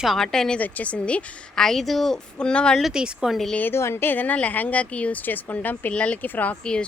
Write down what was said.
Short అనేది వచ్చేసింది. 5 ఉన్న వాళ్ళు తీసుకోండి, లేదు అంటే ఏదైనా లెహంగాకి యూజ్ చేసుకుంటాం, పిల్లలకి ఫ్రాక్కి యూజ్.